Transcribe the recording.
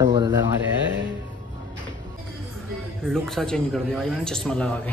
बोल रहा हमारे लुक सा चेंज कर दिया भाई मैंने चश्मा लगा के।